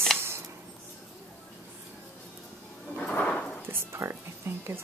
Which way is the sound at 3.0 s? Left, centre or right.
Centre.